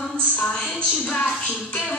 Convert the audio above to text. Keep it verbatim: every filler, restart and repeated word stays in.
I hit you back, you gave.